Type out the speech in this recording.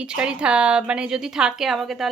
পিচকারি মানে যদি থাকে আমাকে তাহলে।